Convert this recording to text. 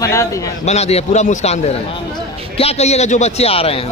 बना दिया, पूरा मुस्कान दे रहे हैं। क्या कहिएगा जो बच्चे आ रहे हैं?